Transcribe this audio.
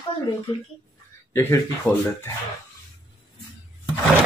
ये खिड़की खोल देते हैं।